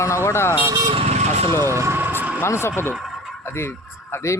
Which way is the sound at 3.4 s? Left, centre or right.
Left.